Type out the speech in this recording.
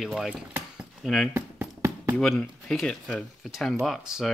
Like, you know, you wouldn't pick it for 10 bucks. So.